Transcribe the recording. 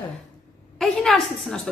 Έγινε άρση της αναστολής.